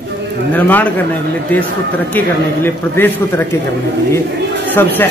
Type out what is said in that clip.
निर्माण करने के लिए, देश को तरक्की करने के लिए, प्रदेश को तरक्की करने के लिए सबसे।